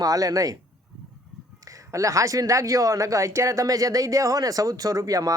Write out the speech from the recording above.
હાલે નહીં. એટલે હાચવીને રાખજો, નકર અત્યારે તમે જે દઈ દેહો ને 1400 રૂપિયામાં.